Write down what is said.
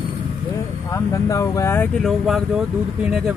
ये आम धंधा हो गया है कि लोग बाग जो दूध पीने के।